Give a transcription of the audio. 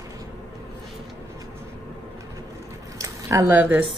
I love this.